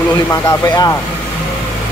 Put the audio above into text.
kVA.